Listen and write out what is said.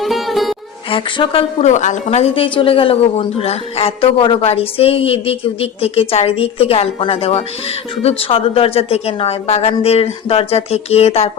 এক সকাল পুরো আলপনা দিতেই চলে গেল গো বন্ধুরা। এত বড় বাড়ি, সেই এদিক ওদিক থেকে চারিদিক থেকে আলপনা দেওয়া, শুধু সদর দরজা থেকে নয়, বাগানদের দরজা থেকে, তারপর।